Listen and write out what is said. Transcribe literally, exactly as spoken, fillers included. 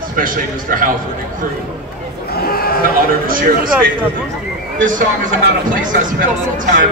Especially Mister Halford and crew. The honor to share the stage with you. This song is about a place I spent a little time.